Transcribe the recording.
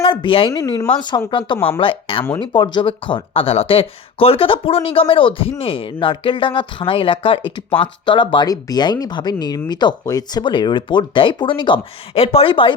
বেআইনি নির্মাণ সংক্রান্ত মামলায় এমনই পর্যবেক্ষণ আদালতের। কলকাতা পুর নিগমের অধীনে নারকেলডাঙ্গা থানা এলাকার একটি পাঁচতলা বাড়ি বেআইনিভাবে নির্মিত হয়েছে বলে রিপোর্ট দেয় পুর নিগম। এরপরই বাড়ি